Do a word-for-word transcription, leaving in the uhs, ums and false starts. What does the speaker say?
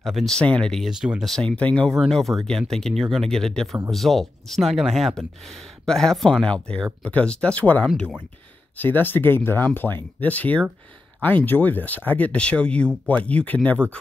of insanity, is doing the same thing over and over again, thinking you're gonna get a different result. It's not gonna happen. But have fun out there, because that's what I'm doing. See, that's the game that I'm playing. This here, I enjoy this. I get to show you what you can never